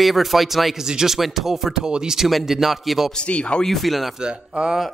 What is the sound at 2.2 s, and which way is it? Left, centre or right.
Speech, centre.